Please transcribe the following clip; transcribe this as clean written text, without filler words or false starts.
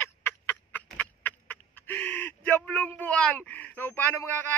Jablong buang. So paano mga ka